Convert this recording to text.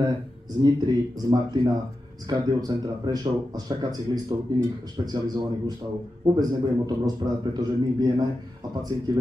Z Nitry, z Martina, z Kardiocentra Prešov a z čakacích listov iných špecializovaných ústavov. Vôbec nebudem o tom rozprávať, pretože my vieme a pacienti